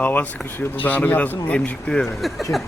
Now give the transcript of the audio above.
Hava sıkışıyor, dudağını biraz Çişini yaptın mı? emcikliyor böyle.